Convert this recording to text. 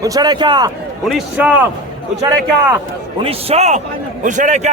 1900 টাকা, 1900, 1900 টাকা, 1900, 1900 টাকা।